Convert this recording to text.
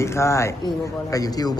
ค่าย อยู่อุบล ก็อยู่ที่อุบ